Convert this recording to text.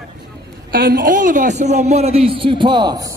And all of us are on one of these two paths.